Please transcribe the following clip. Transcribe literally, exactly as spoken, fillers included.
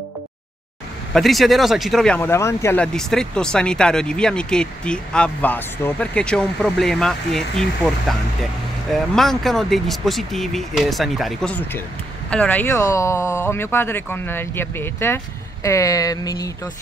Patrizia De Rosa, ci troviamo davanti al distretto sanitario di via Michetti a Vasto perché c'è un problema eh, importante. Eh, mancano dei dispositivi eh, sanitari. Cosa succede? Allora, io ho mio padre con il diabete, eh, melito.